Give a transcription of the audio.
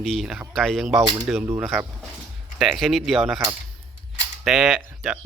ดีนะครับ ไกยังเบาเหมือนเดิมดูนะครับ แตะแค่นิดเดียวนะครับ แต่จะ